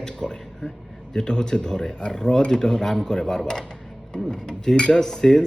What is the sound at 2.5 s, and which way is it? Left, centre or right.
Speech, left.